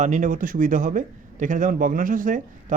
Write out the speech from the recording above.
নির্ণয় করতে সুবিধা হবে। তো এখানে যেমন ভগ্নাংশ আছে, তো।